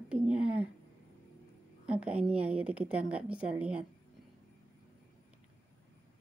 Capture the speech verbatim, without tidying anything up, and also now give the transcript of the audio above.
Apinya agak ini ya, jadi kita nggak bisa lihat.